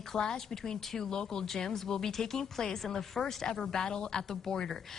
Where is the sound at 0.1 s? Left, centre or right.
Centre.